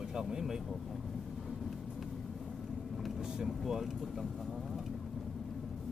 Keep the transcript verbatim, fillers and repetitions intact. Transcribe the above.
Thlak mai mai haw kha ka sem kual put ang a.